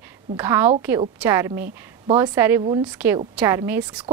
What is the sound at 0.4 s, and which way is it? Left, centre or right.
A woman's voice, centre.